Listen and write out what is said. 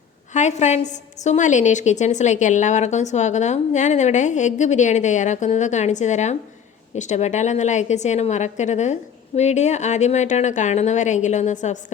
Hi friends, Suma Lineesh കിച്ചൺസിലേക്ക് എല്ലാവർക്കും സ്വാഗതം. ഞാനിന്നിവിടെ എഗ്ഗ് ബിരിയാണി തയ്യാറാക്കുന്നത് കാണിച്ചു തരാം. ഇഷ്ടപ്പെട്ടാലൊന്ന് ലൈക്ക് ചെയ്യാനും മറക്കരുത്. വീഡിയോ ആദ്യമായിട്ടാണ് കാണുന്നവരെങ്കിലും ഒന്ന് സബ്സ്ക്രൈബ്.